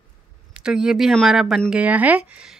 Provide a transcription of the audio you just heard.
तो ये भी हमारा बन गया है।